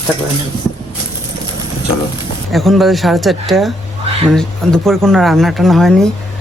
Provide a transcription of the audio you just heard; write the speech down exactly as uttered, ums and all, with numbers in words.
করে নেব। চলো। এখন বাজে সাড়ে চারটা, মানে দুপুরে কোনো রান্না টান্না হয়নি।